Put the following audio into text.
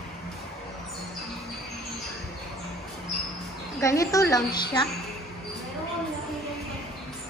Ganito lang siya.